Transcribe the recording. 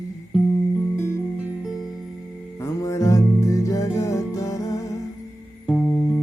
আমার রাত জাগা তারা।